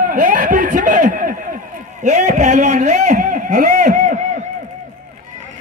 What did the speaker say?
ए बीच में ए पहलवान, ए हेलो।